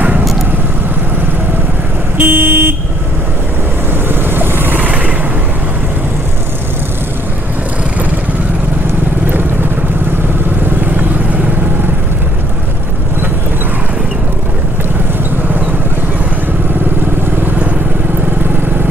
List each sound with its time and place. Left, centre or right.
2.1 s vehicle: right
4.1 s vehicle: right